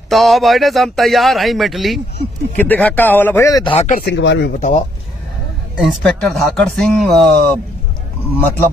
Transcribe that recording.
तो अब आइने से हम तैयार हैं मेंटली कि देखा का होला। भैया, धाकड़ सिंह के बारे में बतावा। इंस्पेक्टर धाकड़ सिंह मतलब।